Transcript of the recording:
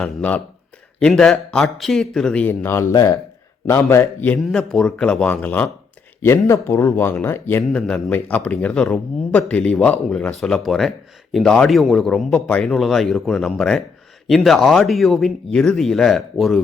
நாள். இந்த அட்சய திருதியை நாளில் நாம் என்ன பொருட்களை வாங்கலாம், என்ன பொருள் வாங்கினா என்ன நன்மை அப்படிங்கிறத ரொம்ப தெளிவாக உங்களுக்கு நான் சொல்ல போகிறேன். இந்த ஆடியோ உங்களுக்கு ரொம்ப பயனுள்ளதாக இருக்கும்னு நம்புகிறேன். இந்த ஆடியோவின் இறுதியில் ஒரு